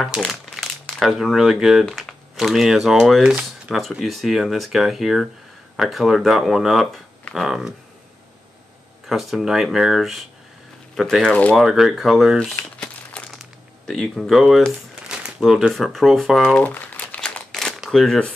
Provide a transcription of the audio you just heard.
Has been really good for me as always. That's what you see on this guy here. I colored that one up. Custom Nightmares, but they have a lot of great colors that you can go with. A little different profile. Clears your